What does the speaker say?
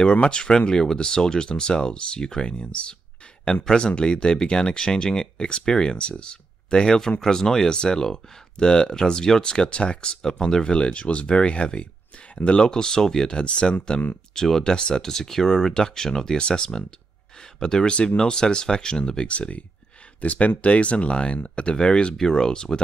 They were much friendlier with the soldiers themselves, Ukrainians, and presently they began exchanging experiences. They hailed from Krasnoye Selo. The Razvyorstka tax upon their village was very heavy, and the local Soviet had sent them to Odessa to secure a reduction of the assessment. But they received no satisfaction in the big city. They spent days in line at the various bureaus without